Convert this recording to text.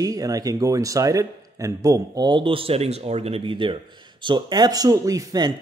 And I can go inside it and boom, all those settings are going to be there. So absolutely fantastic.